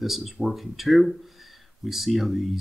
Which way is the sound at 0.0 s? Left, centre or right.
Centre.